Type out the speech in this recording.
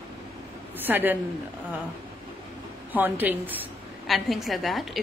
sudden hauntings and things like that.